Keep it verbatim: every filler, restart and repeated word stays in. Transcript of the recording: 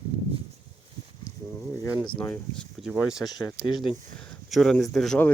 Ну, я не знаю. Сподіваюся, ще тиждень. Вчора не здержали.